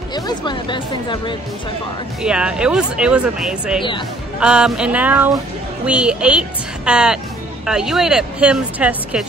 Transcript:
It was one of the best things I've ridden so far. Yeah, it was amazing. Yeah. And now we ate at, you ate at Pym's Test Kitchen.